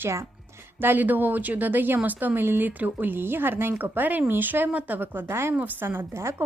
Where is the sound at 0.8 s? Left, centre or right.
Right.